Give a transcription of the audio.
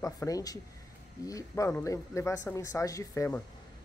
Pra frente e, mano, levar essa mensagem de fé, mano.